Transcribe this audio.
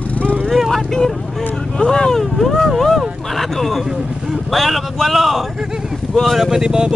Khawatir. Mana tuh? Bayar lo ke gua lo. Gua dapat di bawah.